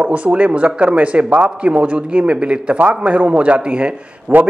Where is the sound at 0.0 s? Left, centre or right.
Right.